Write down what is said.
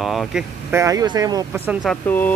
Oke, Teh Ayu, saya mau pesen satu.